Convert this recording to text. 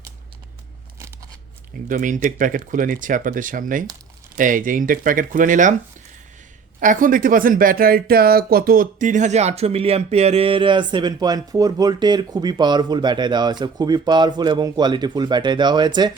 একদম intact packet খুলে নিচ্ছি আপনাদের সামনেই। এই যে ইনটেক প্যাকেট খুলে নিলাম। এখন দেখতে পাচ্ছেন ব্যাটারিটা কত, 3800 মিলি অ্যাম্পিয়ারের 7.4 ভোল্টের খুবই পাওয়ারফুল ব্যাটারি দেওয়া হয়েছে, খুবই পাওয়ারফুল এবং কোয়ালিটিফুল ব্যাটারি দেওয়া হয়েছে।